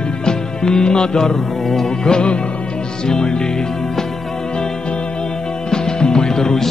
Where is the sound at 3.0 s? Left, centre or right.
Left.